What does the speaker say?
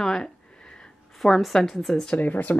Not form sentences today for some